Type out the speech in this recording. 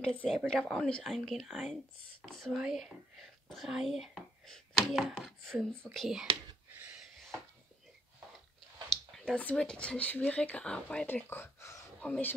Der Säbel darf auch nicht eingehen. 1, 2, 3, 4, 5. Okay. Das wird jetzt eine schwierige Arbeit. Da komme ich.